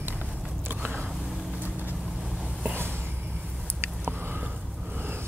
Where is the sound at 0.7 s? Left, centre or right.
Right.